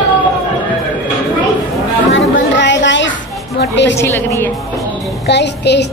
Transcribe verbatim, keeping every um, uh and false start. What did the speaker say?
हमारा बन रहा है गाइस, बहुत टेस्टी लग रही है गाइस, टेस्ट।